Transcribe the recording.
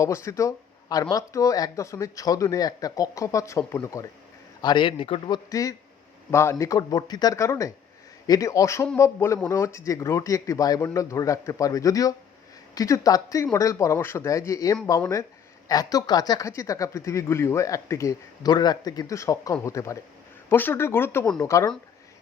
অবস্থিত আর মাত্র 1.6 দিনে একটা কক্ষপথ সম্পূর্ণ করে। আর এর নিকটবর্তী বা নিকটবর্তিতার কারণে এটি অসম্ভব বলে মনে হচ্ছে যে গ্রহটি একটি বায়ুমণ্ডল ধরে রাখতে পারবে। যদিও কিছু তাত্ত্বিক মডেল পরামর্শ দেয় যে এম বামনের এত কাছাকাছি থাকা পৃথিবীগুলিও একটিকে ধরে রাখতে কিন্তু সক্ষম হতে পারে। প্রশ্নটি গুরুত্বপূর্ণ, কারণ